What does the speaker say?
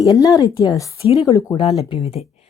ಎಲ್ಲ ರೀತಿಯ ಸೀರೆಗಳು ಕೂಡ ಲಭ್ಯವಿದೆ.